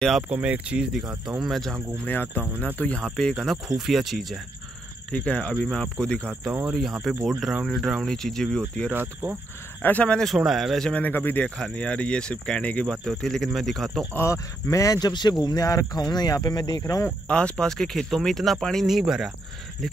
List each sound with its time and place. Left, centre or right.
0.3 s speech: centre
1.4 s speech: centre
2.0 s speech: left; by 3.5 s centre
3.6 s speech: centre
5.1 s speech: centre
6.7 s speech: centre
8.9 s speech: right
9.8 s speech: left
10.2 s speech: centre
10.9 s speech: left
11.4 s speech: centre
14.1 s speech: left
15.0 s speech: left
17.3 s speech: centre